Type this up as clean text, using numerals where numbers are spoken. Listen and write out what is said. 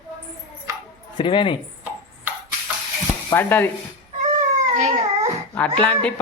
శ్రీవేణి పడ్డది. అట్లాంటి.